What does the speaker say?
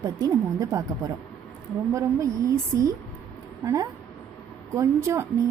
பற்றி நம்ம வந்து பார்க்க போகிறோம். ரொம்ப ரொம்ப ஈஸி, ஆனால் கொஞ்சம்.